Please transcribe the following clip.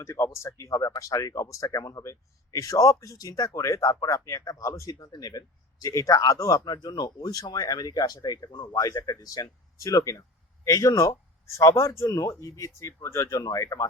অবস্থা কি হবে, আপনার শারীরিক অবস্থা কেমন হবে, এই সব কিছু চিন্তা করে তারপরে আপনি একটা ভালো সিদ্ধান্ত নেবেন যে এটা আদৌ আপনার জন্য ওই সময় আমেরিকা আসাটা এটা কোনো ওয়াইজ একটা ডিসিশন ছিল কিনা। এই জন্য সবার জন্য EB-3 প্রযোজ্য নয়, এটা।